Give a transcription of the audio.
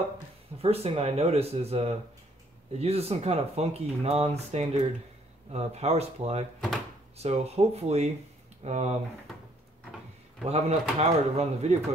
The first thing that I notice is it uses some kind of funky non-standard power supply. So hopefully we'll have enough power to run the VideoCoil